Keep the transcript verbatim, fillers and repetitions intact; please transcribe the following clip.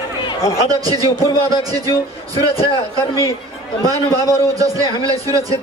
अध्यक्षज्यू, पूर्व अध्यक्षज्यू, सुरक्षाकर्मी महानुभावहरू जसले हामीलाई सुरक्षित।